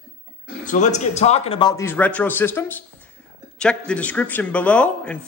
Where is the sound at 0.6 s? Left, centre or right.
Left.